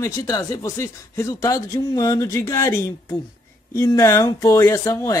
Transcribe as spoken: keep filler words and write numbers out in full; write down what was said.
Prometi trazer pra vocês resultado de um ano de garimpo. E não foi essa moeda.